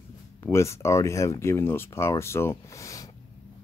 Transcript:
with already having given those powers. So.